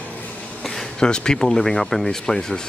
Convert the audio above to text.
So there's people living up in these places.